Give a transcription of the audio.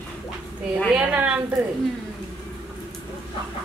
தெரியல.